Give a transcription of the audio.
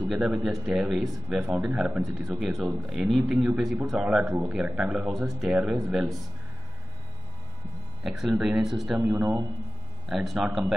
Together with their stairways were found in Harappan cities. Okay, so anything UPSC puts, all are true. Okay, rectangular houses, stairways, wells. Excellent drainage system, you know, and it's not